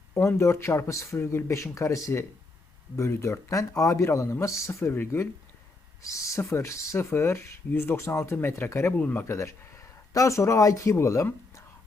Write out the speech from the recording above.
14 çarpı 0,5'in karesi bölü 4'ten A1 alanımız 0,00196 metrekare bulunmaktadır. Daha sonra A2'yi bulalım.